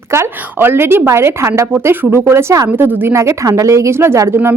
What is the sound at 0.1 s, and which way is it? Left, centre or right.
A woman's voice, right.